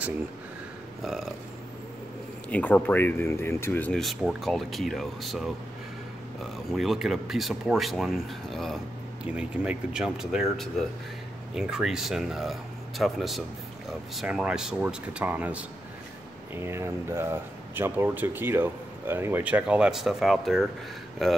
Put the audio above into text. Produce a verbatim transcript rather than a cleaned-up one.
Uh, incorporated in, into his new sport called Aikido. So uh, when you look at a piece of porcelain, uh, you know, you can make the jump to there to the increase in uh, toughness of, of samurai swords, katanas, and uh, jump over to Aikido. Uh, anyway, check all that stuff out there. Uh,